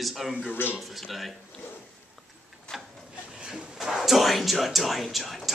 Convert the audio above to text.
His own gorilla for today. Danger, danger,